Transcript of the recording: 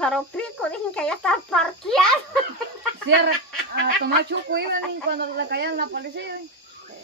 Pico, dicen que ya está parqueado. Cierra, a tomar chuco iban cuando le caían la policía.